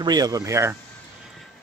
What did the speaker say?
Three of them here.